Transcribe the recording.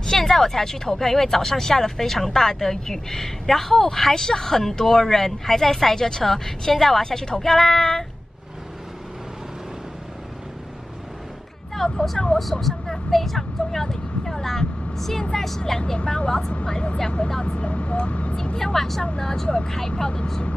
现在我才要去投票，因为早上下了非常大的雨，然后还是很多人还在塞着车。现在我要下去投票啦！看在我头上，我手上那非常重要的一票啦。现在是2点半，我要从马六甲回到吉隆坡。今天晚上呢就有开票的直播。